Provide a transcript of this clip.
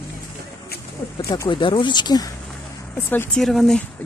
Вот по такой дорожечке асфальтированной.